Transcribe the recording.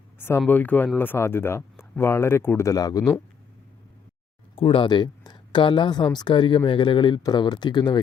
സംഭവിക്കുവാനുള്ള സാധ്യത വളരെ കൂടുതലാകുന്നു. കൂടാതെ കലാ സാംസ്കാരിക മേഖലകളിൽ പ്രവർത്തിക്കുന്ന.